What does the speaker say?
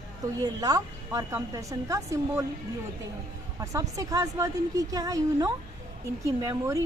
तो ये लव और कंपैशन का सिंबल भी होते हैं। और सबसे खास बात इनकी क्या है, you know, इनकी मेमोरी।